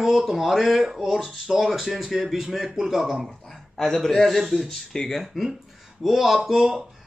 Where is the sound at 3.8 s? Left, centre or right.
Centre.